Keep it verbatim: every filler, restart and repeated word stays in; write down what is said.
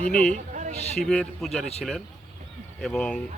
তিনি শিবের পূজারী ছিলেন এবং।